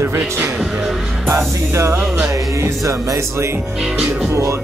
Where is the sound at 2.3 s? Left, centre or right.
Right.